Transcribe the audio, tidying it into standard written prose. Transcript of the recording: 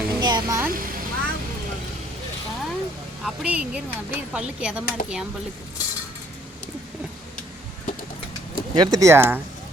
இங்கேம்மா. அப்படியே இங்கே இருங்க, அப்படியே பல்லுக்கு எதமா இருக்கு என் பல்லுக்கு. எடுத்துட்டியா?